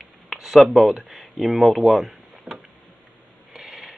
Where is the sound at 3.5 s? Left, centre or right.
Centre.